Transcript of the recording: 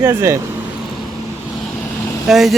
ঠিক আছে, এই যে।